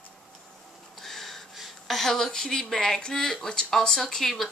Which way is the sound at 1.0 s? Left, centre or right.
Centre.